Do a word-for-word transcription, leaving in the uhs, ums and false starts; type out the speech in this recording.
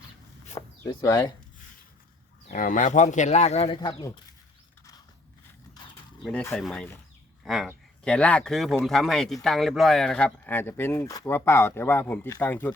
สวยๆอ่ามาพร้อมแขนลากแล้วนะครับนี่ ไม่ได้ใส่ไม้นะอ่าแขนลากคือผมทำให้ติดตั้งเรียบร้อยแล้วนะครับ อาจจะเป็นตัวเปล่าแต่ว่าผมติดตั้งชุด